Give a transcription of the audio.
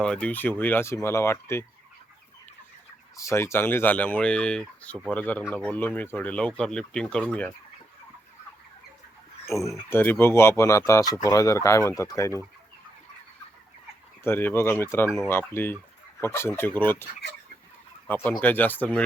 दिवशी होईल अशी मला वाटते. साईज चांगली झाल्यामुळे सुपरवायझरांना बोललो मी, थोडे लवकर लिफ्टिंग करून घ्या. तरी बघू आपण आता सुपरवायझर काय म्हणतात काय नाही. तर हे बघा मित्रांनो, आपली पक्ष्यांची ग्रोथ. आपण काही जास्त मिळ.